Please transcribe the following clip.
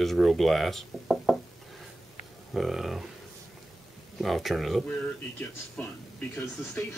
Is real glass. I'll turn it up. Where it gets fun, because the state.